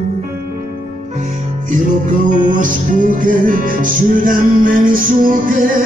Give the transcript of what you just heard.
Ilo kauas kulkee, sydämeni sulkee.